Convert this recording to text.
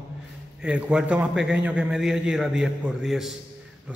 El cuarto más pequeño que medí allí era 10 por 10.